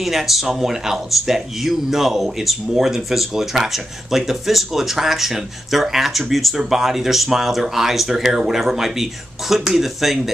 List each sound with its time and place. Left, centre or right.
0.0 s speech: centre